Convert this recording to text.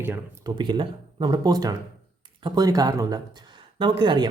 ടോപ്പിക്കല്ല, നമ്മുടെ പോസ്റ്റാണ്. അപ്പോൾ അതിന് കാരണം എന്താ? നമുക്ക് അറിയാം.